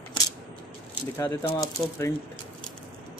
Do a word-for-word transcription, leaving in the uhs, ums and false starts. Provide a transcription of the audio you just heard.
दिखा देता हूँ आपको प्रिंट।